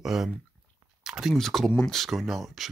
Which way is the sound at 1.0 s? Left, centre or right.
Centre.